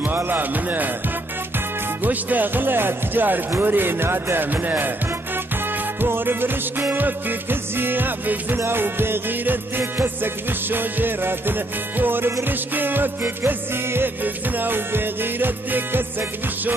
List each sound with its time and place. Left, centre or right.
0.0 s music: right
2.0 s music: right
5.9 s music: right